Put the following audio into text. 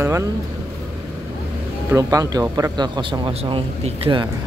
Teman-teman, penumpang dioper ke 003.